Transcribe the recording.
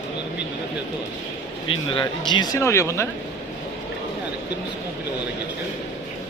Bunların 1000 lira fiyatı var. 1000 lira. Cinsi ne oluyor bunların? Yani kırmızı komple olarak geçiyor.